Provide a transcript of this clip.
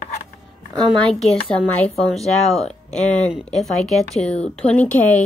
I might give some iPhones out, and if I get to 20K,